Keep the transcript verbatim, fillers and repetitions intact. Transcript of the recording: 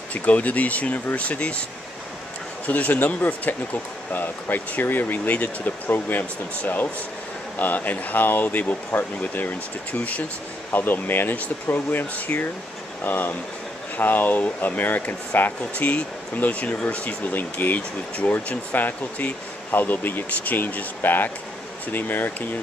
To go to these universities. So there's a number of technical uh, criteria related to the programs themselves uh, and how they will partner with their institutions, how they'll manage the programs here, um, how American faculty from those universities will engage with Georgian faculty, how there'll be exchanges back to the American.